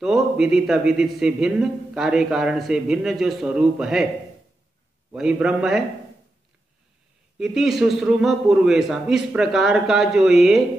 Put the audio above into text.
तो विदित अविदित से भिन्न, कार्य कारण से भिन्न जो स्वरूप है वही ब्रह्म है। इति शुश्रुम पूर्वेषाम, इस प्रकार का जो ये